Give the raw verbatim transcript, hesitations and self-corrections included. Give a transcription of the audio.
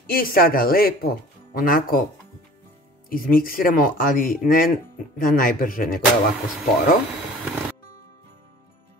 I sada lepo onako izmiksiramo, ali ne na najbrže, nego je ovako sporo.